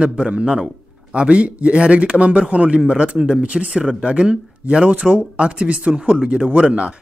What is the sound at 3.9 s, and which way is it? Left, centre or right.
Speech, right.